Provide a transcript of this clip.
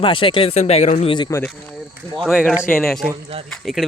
भाषा ऐकली असेल बॅकग्राऊंड म्युझिकमध्ये. बघा, इकडे शेण आहे असे इकडे.